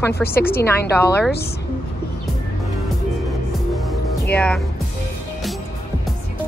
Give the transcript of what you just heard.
One for $69. Yeah.